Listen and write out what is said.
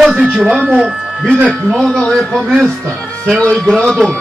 Dolazeći vamo, videh mnoga lepa mesta, sela i gradove.